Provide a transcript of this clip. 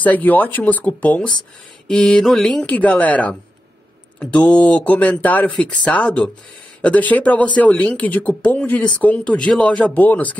Consegue ótimos cupons. E no link, galera, do comentário fixado, eu deixei para você o link de cupom de desconto de loja bônus, que